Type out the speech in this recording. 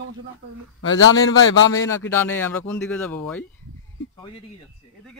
ভাই জানেন ভাই বামে নাকি ডানে, আমরা কোন দিকে যাবো ভাই? সবাই এদিকে যাচ্ছে। এদিকে।